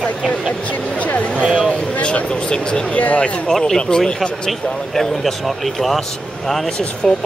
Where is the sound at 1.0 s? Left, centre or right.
Left.